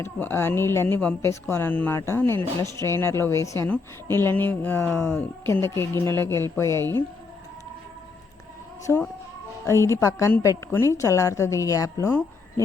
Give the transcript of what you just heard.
నీళ్ళన్నీ వంపేసుకోవాలన్నమాట. నేను ఇట్లా స్ట్రైనర్లో వేసాను, నీళ్ళన్నీ కిందకి గిన్నెలోకి వెళ్ళిపోయాయి. సో ఇది పక్కన పెట్టుకుని చల్లారుతుంది ఈ గ్యాప్లో.